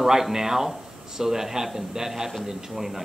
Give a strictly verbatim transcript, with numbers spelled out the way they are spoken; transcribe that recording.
Right now, so that happened, that happened in twenty nineteen.